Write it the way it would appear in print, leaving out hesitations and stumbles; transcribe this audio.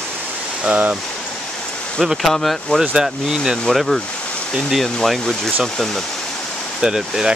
Leave a comment. What does that mean in whatever Indian language or something that it